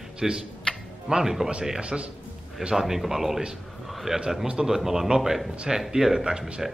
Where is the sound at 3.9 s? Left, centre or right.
Centre.